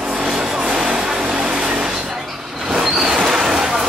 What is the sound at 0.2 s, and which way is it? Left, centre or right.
Vehicle, centre.